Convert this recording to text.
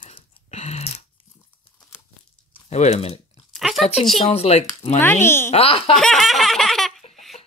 Hey, wait a minute. I thought Ka-ching sounds like money. Money.